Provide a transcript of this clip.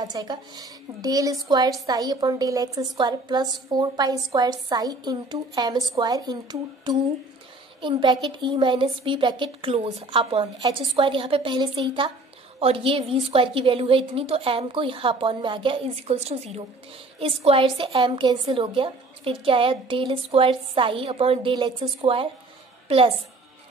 जाएगा del square psi upon del x square plus 4 pi square psi into m square into 2 in bracket E minus B bracket close upon h square यहाँ पे पहले से ही था और ये we square की वैल्यू है इतनी, तो एम को यहाँ अपॉन में आ गया, is equals to 0। इस स्क्वायर से एम कैंसिल हो गया, फिर क्या आया del square psi upon del x square plus।